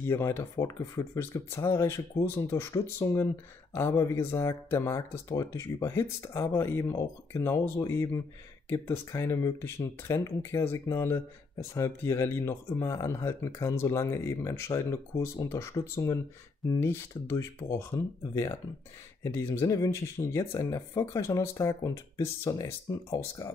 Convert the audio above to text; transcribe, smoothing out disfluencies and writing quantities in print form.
Hier weiter fortgeführt wird. Es gibt zahlreiche Kursunterstützungen, aber wie gesagt, der Markt ist deutlich überhitzt, aber eben auch genauso eben gibt es keine möglichen Trendumkehrsignale, weshalb die Rallye noch immer anhalten kann, solange eben entscheidende Kursunterstützungen nicht durchbrochen werden. In diesem Sinne wünsche ich Ihnen jetzt einen erfolgreichen Handelstag und bis zur nächsten Ausgabe.